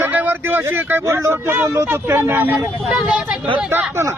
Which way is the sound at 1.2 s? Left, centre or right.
Right.